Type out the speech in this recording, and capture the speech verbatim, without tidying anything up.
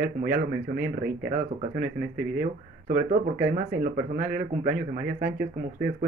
Como ya lo mencioné en reiteradas ocasiones en este video, sobre todo porque además en lo personal era el cumpleaños de María Sánchez, como ustedes pueden.